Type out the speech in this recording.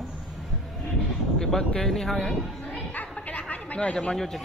គេបើកគេនេះហើយហើយ គេដាក់ហើយ ណែចាំមកយក។